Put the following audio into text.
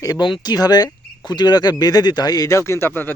এবং কিভাবে খুঁটিগুলোকে বেঁধে দিতে হয় এটাও কিন্তু আপনারা।